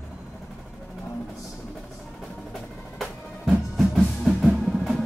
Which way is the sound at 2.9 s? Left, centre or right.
Centre.